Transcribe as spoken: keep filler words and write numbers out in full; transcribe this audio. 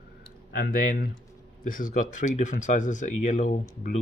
And then this has got three different sizes, a yellow, blue.